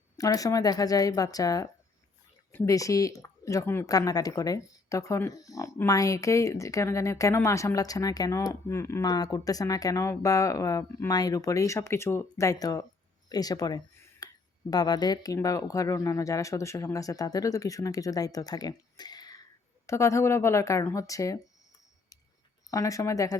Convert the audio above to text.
অনেক সময় দেখা যায় বাচ্চা বেশি যখন কান্নাকাটি করে তখন মায়েকেই কেন জানি কেন মা সামলাচ্ছে না, কেন মা করতেছে না, কেন বা মায়ের উপরেই সব কিছু দায়িত্ব এসে পড়ে। বাবাদের কিংবা ঘরের অন্যান্য যারা সদস্য সংখ্যা আছে তাদেরও তো কিছু না কিছু দায়িত্ব থাকে। তো কথাগুলো বলার কারণ হচ্ছে, অনেক সময় দেখা